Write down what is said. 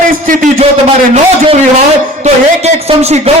પરિસ્થિતિ જો તમારે ન જોવી હોય તો એક એક ચમચી ગૌ.